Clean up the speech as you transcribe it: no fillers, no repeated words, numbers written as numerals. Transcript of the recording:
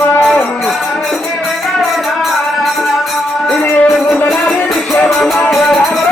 ఇది.